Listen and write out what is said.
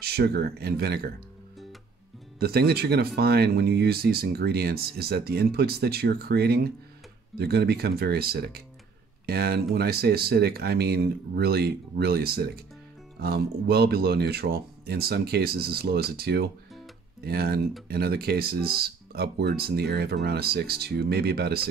sugar, and vinegar. The thing that you're going to find when you use these ingredients is that the inputs that you're creating, they're going to become very acidic. And when I say acidic, I mean really, really acidic. Well below neutral, in some cases as low as a 2, and in other cases upwards in the area of around a 6 to maybe about a